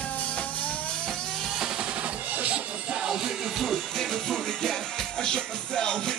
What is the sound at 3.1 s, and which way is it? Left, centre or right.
Music, centre.